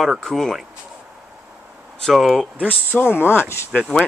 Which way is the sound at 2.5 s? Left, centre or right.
Left.